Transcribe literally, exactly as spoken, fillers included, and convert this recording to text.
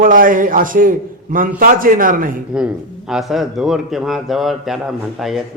आहे असे म्हणताच येणार नाही. हं. असं दूर किंवा जवळ त्याला म्हणता येत.